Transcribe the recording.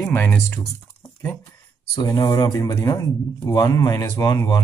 Minus 2. Okay, so என்ன வரும் அப்படின்னு பார்த்தீங்கன்னா 1 minus 1 1.